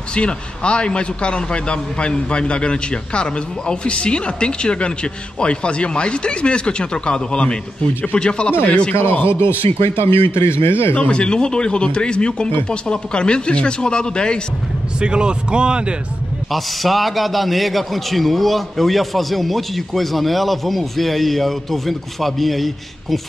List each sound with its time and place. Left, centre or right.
0.1 s a man's voice: left
9.2 s a man's voice: left
11.0 s a man's voice: left
15.0 s speech: right
16.5 s a man's voice: centre